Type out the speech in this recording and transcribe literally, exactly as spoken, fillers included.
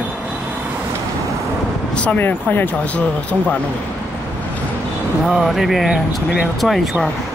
上面跨线桥是中环路，然后那边从那边转一圈。